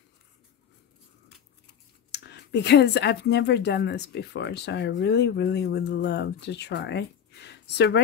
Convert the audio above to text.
Because I've never done this before, so I really, really would love to try. So right